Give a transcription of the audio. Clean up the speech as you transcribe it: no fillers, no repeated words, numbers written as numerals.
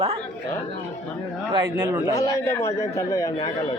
5 నెలలు ఉంటాయి. అంటే మాకేం చల్ల మేకలు.